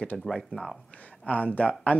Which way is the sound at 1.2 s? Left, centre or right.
Left.